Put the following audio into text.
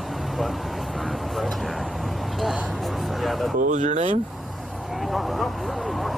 What was your name?